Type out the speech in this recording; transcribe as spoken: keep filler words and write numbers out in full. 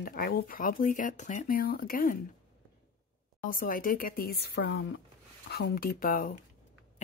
I will probably get plant mail again. Also, I did get these from Home Depot.